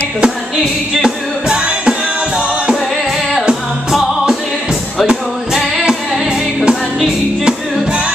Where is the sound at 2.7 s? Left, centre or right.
Centre.